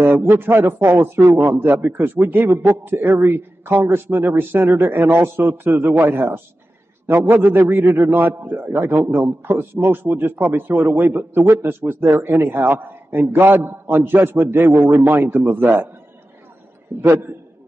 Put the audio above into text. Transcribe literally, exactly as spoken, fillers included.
Uh, we'll try to follow through on that because we gave a book to every congressman, every senator, and also to the White House. Now, whether they read it or not, I don't know. Most will just probably throw it away, but the witness was there anyhow, and God on Judgment Day will remind them of that. But